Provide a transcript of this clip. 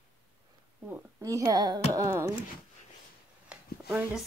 We have, let me just